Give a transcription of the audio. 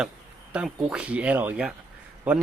ตั้มกูขี่แอร์หรอกอีกอะ วัน